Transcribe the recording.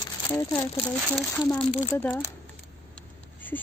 Evet arkadaşlar, hemen burada da şu